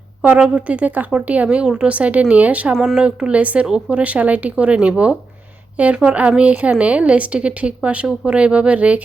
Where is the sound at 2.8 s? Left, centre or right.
Centre.